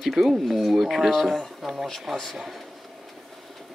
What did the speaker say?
Petit peu ou tu laisses? Ouais, non, je passe.